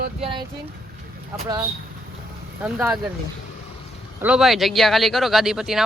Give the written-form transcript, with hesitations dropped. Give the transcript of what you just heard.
અત્યારે અહીંથી આપણા ધંધા આગળની. હલો ભાઈ, જગ્યા ખાલી કરો, ગાદીપતિ.